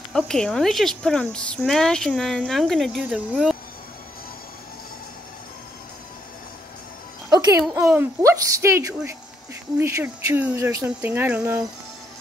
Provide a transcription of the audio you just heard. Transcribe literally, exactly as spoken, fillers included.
Okay, let me just put on Smash, and then I'm gonna do the real. Okay, um, what stage we should choose or something, I don't know.